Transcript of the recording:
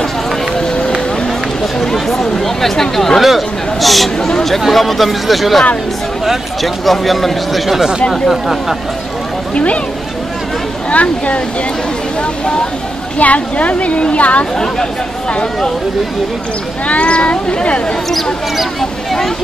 Şöyle. Şşş, çek bakalım buradan bizi de şöyle. Çek bakalım bu yandan bizi de şöyle. Kimi? Ah dövdü. Ya dövmedi ya. Ha, kim dövdü?